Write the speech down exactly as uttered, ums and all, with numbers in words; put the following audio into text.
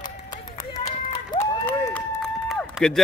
Good job.